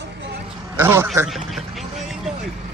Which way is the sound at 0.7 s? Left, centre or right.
Centre.